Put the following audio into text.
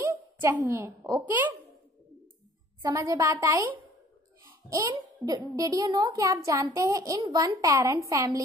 चाहिए। ओके, समझ में बात आई? In did you know, कि आप जानते हैं, in one parent family.